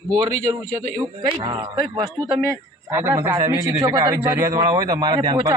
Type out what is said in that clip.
બોરની જરૂર છે, તો એવું કંઈક કંઈક વસ્તુ તમે આપણા પ્રાથમિક મંત્રી સાહેબે કીધું છે કે આવી શિક્ષકો તરીકે જરૂરિયાતવાળા હોય તો અમારા ધ્યાન પર.